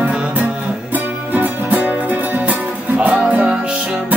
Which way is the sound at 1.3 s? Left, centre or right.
Right.